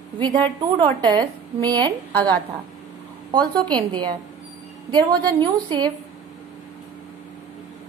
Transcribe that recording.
With her two daughters, May and Agatha, also came there. There was a new chef.